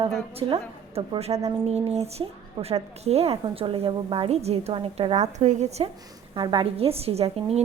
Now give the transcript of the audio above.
হচ্ছিলো। তো প্রসাদ আমি নিয়ে নিয়েছি, প্রসাদ খেয়ে এখন চলে যাব বাড়ি, যেহেতু অনেকটা রাত হয়ে গেছে। আর বাড়ি গিয়ে সৃজাকে নিয়ে।